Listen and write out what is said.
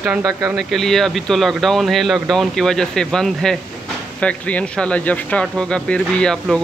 ठंडा करने के लिए। अभी तो लॉकडाउन है, लॉकडाउन की वजह से बंद है फैक्ट्री। इंशाल्लाह जब स्टार्ट होगा फिर भी आप लोगों।